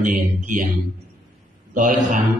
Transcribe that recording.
เณรเพียง 100 ครั้ง